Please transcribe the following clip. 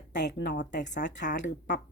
แตกหน่อแตกสาขาหรือปรับ